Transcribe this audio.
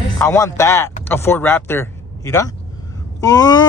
I want that. A Ford Raptor. You know? Ooh.